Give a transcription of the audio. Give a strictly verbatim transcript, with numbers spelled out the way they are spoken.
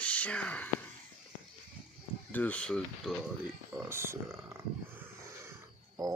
This is bloody awesome.